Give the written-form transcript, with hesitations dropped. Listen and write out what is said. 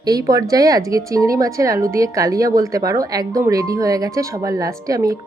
এই পর্যায়ে আজকে চিংড়ি মাছের আলু দিয়ে কালিয়া বলতে পারো একদম রেডি হয়ে গেছে। সবার লাস্টে আমি একটু